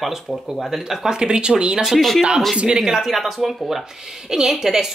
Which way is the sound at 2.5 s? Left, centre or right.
Right.